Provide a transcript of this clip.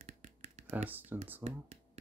Fast and slow.